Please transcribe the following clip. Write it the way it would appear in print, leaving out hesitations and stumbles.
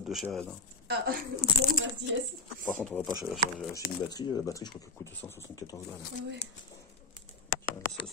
De chez Red. Hein. Ah, bon, bah yes. Par contre, on va pas charger acheter une batterie. La batterie, je crois qu'elle coûte 174 balles. Ah ouais. Tiens, ça,